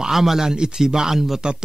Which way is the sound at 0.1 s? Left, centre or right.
Centre.